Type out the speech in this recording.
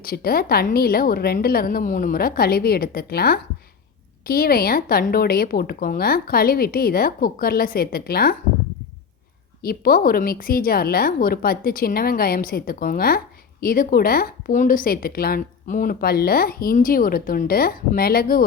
வச்சுட்டு தண்ணியில் ஒரு 2லேருந்து 3 முறை கழுவி எடுத்துக்கலாம். கீரையை தண்டோடையே போட்டுக்கோங்க. கழுவிட்டு இதை குக்கரில் சேர்த்துக்கலாம். இப்போது ஒரு மிக்சி ஜாரில் ஒரு 10 சின்ன வெங்காயம் சேர்த்துக்கோங்க. இது கூட பூண்டு சேர்த்துக்கலாம். 3 பல், இஞ்சி ஒரு துண்டு, மிளகு.